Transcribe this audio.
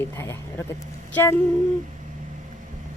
다야. 이렇게 짠.